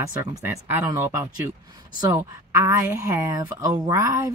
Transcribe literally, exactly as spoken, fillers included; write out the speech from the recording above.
Circumstance. I don't know about you. So I have arrived.